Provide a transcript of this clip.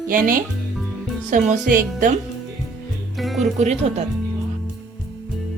याने समोसे एकदम कुरकुरीत होतात.